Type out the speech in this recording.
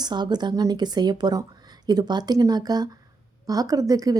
சாகு தாங்க இன்றைக்கி செய்ய போகிறோம். இது பார்த்திங்கனாக்கா பார்க்குறதுக்கு.